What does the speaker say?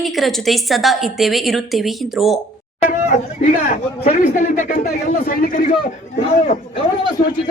ಸೈನಿಕರ ಜೊತೆ ಸದಾ ಇದ್ದೇವೆ, ಇರುತ್ತೇವೆ ಎಂದರು. ಈಗ ಸರ್ವಿಸ್ನಲ್ಲಿರ್ತಕ್ಕಂಥ ಎಲ್ಲ ಸೈನಿಕರಿಗೂ ನಾವು ಗೌರವ ಸೂಚಿತ.